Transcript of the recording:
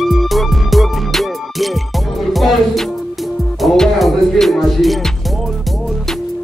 First, on wow, let's get it, my G.